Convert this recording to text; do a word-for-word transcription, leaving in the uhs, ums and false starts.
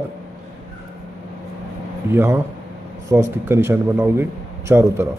यहाँ स्वास्तिक का निशान बनाओगे चारों तरफ।